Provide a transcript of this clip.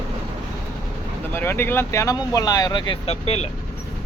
இந்த மாதிரி வண்டிக்கெல்லாம் தினமும் போடலாம் 1000 ரூபா கேஸ், தப்பே இல்லை.